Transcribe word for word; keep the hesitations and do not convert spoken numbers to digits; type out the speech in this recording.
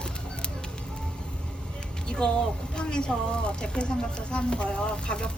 이거 쿠팡에서 대패 삼겹살 사는 거요. 가격.